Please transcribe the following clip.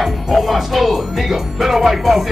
On my skull, nigga. Better wipe off.